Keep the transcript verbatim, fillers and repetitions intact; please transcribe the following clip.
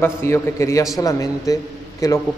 Vacío que quería solamente que lo